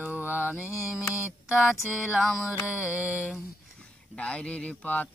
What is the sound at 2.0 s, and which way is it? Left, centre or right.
Music, right.